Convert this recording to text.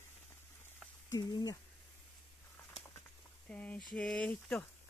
Tinha. Tem jeito.